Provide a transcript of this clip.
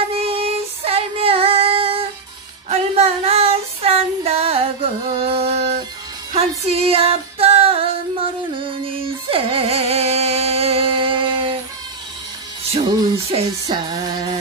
살면 얼마나 산다고 한치 앞도 모르는 인생. 좋은 세상.